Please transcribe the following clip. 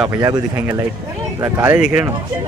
भैया को दिखाएंगे लाइट, जरा काले दिख रहे ना।